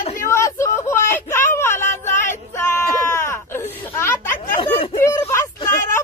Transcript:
दिवस उगवाय कामाला जायचा, आता कसं तीर बसलाय.